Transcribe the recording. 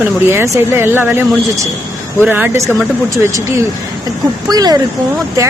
பண்ண முடியும்? என் சைடில் எல்லா வேலையும் முடிஞ்சிச்சு. ஒரு ஹார்ட் டிஸ்கை மட்டும் பிடிச்சி வச்சுட்டு குப்பையில் இருக்கும்.